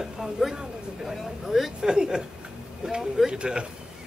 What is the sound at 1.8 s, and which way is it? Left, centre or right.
A child's voice, centre.